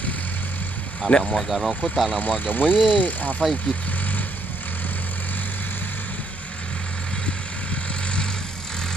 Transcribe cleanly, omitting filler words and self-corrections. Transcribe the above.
Anamwaga, anaokota, anamwaga. Mwenyewe hafanyi kitu.